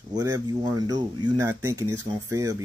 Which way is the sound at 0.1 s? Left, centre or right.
Centre.